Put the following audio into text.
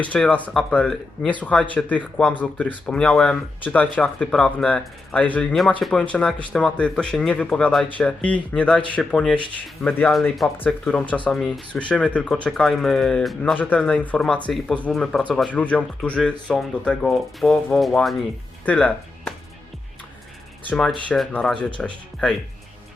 Jeszcze raz apel, nie słuchajcie tych kłamstw, o których wspomniałem, czytajcie akty prawne, a jeżeli nie macie pojęcia na jakieś tematy, to się nie wypowiadajcie i nie dajcie się ponieść medialnej papce, którą czasami słyszymy, tylko czekajmy na rzetelne informacje i pozwólmy pracować ludziom, którzy są do tego powołani. Tyle. Trzymajcie się, na razie, cześć, hej.